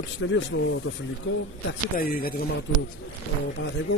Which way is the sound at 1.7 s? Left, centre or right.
Left.